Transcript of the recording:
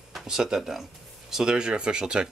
We'll set that down. So there's your official tech.